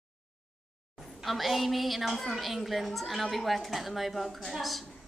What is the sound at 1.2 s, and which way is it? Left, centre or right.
A woman's voice, centre.